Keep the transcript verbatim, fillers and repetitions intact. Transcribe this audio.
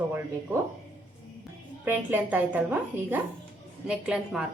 ತೊಗೊಳ್ಬೇಕು. Front length ಆಯ್ತಲ್ವಾ? ಈಗ neck length mark.